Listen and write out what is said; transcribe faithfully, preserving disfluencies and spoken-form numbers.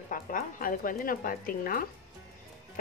பார்க்கலாம். அதுக்கு வந்து நான் பார்த்தீங்கன்னா.